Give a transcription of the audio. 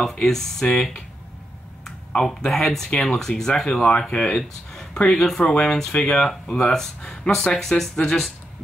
Is sick. Oh, the head scan looks exactly like her. It's pretty good for a women's figure. That's not sexist, they're just